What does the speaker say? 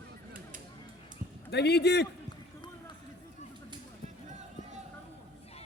Давидик!